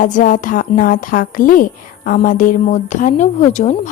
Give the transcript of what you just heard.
রাজা না থাকলে আমাদের মধ্যাহ্নভোজন।